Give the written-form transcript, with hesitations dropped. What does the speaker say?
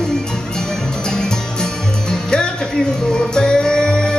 Just a few more days.